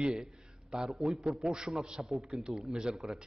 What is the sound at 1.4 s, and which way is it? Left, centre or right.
Speech, centre.